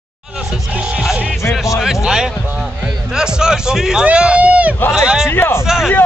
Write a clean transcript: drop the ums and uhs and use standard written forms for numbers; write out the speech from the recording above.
Das ist richtig schießen, Scheiße. Das soll schießen! 3, 4, 4.